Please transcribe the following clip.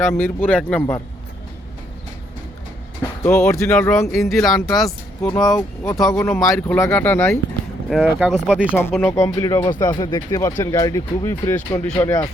Mirpur 1 number. তো original রং, engine untouch, কোথাও কোনো মাইর খোলা কাটা নাই, কাগজপাতি সম্পূর্ণ কমপ্লিট অবস্থা আছে। দেখতে পাচ্ছেন গাড়িটি খুবই ফ্রেশ কন্ডিশনে আছে।